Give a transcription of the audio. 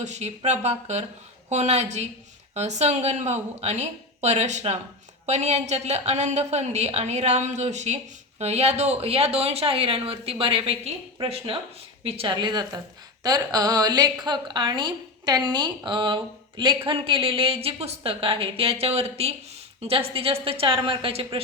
जोशी, प्रभाकर, होनाजी, संगनभाऊ आणि परशुराम. पण यांच्यातलं आनंद फंदी आणि राम जोशी या दोन शाहिरांवरती बऱ्यापैकी प्रश्न विचारले जातात. तर लेखक आणि त्यांनी लेखन केलेले जी पुस्तकं आहेत याच्यावरती जास्तीत जास्त 4 मार्काचे प्रश्न.